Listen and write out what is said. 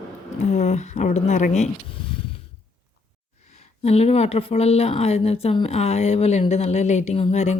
അവിടെ നിന്ന് ഇറങ്ങി. നല്ലൊരു വാട്ടർഫോളെല്ലാം ആയ പോലെ ഉണ്ട്. നല്ല ലൈറ്റിങ്ങും കാര്യം.